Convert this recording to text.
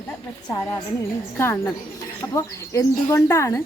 വെച്ചാരാധനയാണ് ഈ കാണുന്നത്. അപ്പോൾ എന്തുകൊണ്ടാണ്